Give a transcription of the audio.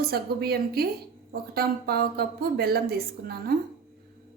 సగ్గుబియ్యంకి 1.25 cup బెల్లం తీసుకున్నాను.